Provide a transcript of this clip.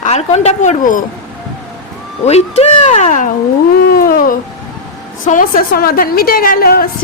আর কোনটা পরবো? ওইটা। ও, সমস্যার সমাধান মিটে গেল।